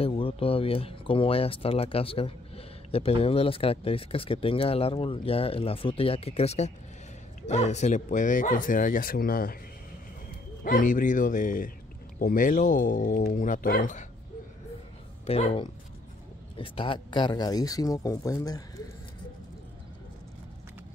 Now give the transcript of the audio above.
Seguro todavía cómo vaya a estar la cáscara. Dependiendo de las características que tenga el árbol, ya la fruta ya que crezca, se le puede considerar ya sea un híbrido de pomelo o una toronja. Pero está cargadísimo, como pueden ver.